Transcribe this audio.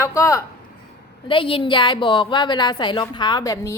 แล้วก็ได้ยินยายบอกว่าเวลาใส่รองเท้าแบบนี้